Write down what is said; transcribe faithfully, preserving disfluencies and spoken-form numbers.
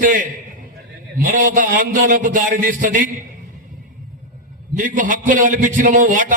మరొక ఆందోళనకు దారితీస్తుంది. మీకు హక్కులు కల్పించినము, వాటా.